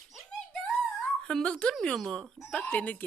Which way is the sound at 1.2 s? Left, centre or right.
Centre.